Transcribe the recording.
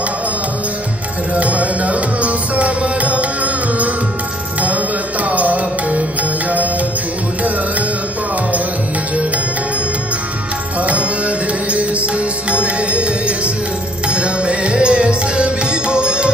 रमणं समनं भवताप भयाकुल पाहि जनम्। अवधेश सुरेश रमेश विभो।